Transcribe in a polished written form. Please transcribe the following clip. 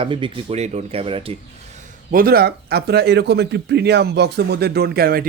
আমি বিক্রি করি এই ড্রোন ক্যামেরাটি। বন্ধুরা, আপনারা এরকম একটি প্রিমিয়াম বক্সের মধ্যে ড্রোন ক্যামেরাটি